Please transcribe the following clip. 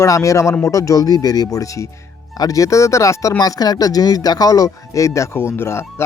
আমি আর আমার মোটর জলদি বেরিয়ে পড়েছি। আর যেতে যেতে রাস্তার মাঝখানে একটা জিনিস দেখা হলো, এই দেখো বন্ধুরা।